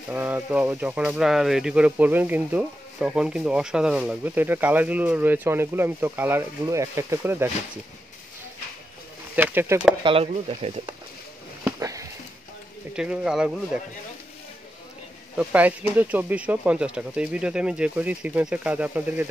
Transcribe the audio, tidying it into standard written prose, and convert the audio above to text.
তো যখন আপনারা রেডি করে পরবেন কিন্তু তখন কিন্তু অসাধারণ লাগবে। তো এটার কালারগুলো রয়েছে অনেকগুলো, আমি তো কালারগুলো একটা একটা করে দেখাচ্ছি। তো একটা একটা করে কালারগুলো দেখাই দেব, একটা একটা করে কালারগুলো দেখাই। তো প্রাইস কিন্তু 2450 টাকা। তো এই ভিডিওতে আমি যে কটি সিকোয়েন্সের কাজ আপনাদেরকে